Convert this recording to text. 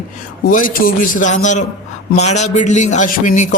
वय 24, राहणार म्हाडा बिल्डिंग, अश्विनी.